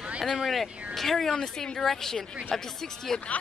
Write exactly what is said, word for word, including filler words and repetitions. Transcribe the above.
And then we're gonna carry on the same direction up to sixtieth.